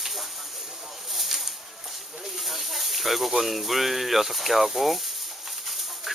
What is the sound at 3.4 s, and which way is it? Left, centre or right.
Speech, centre.